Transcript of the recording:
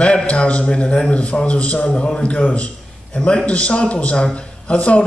Baptize them in the name of the Father, the Son, and the Holy Ghost, and make disciples out. I thought